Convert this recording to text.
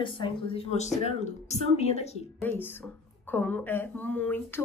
Começar, inclusive, mostrando o sambinha daqui. É isso. Como é muito